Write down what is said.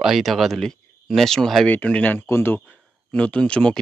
Ahi thaka tu hoile National Highway 29 kuntu notun Chumukedima.